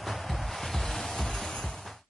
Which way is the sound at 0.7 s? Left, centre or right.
Centre.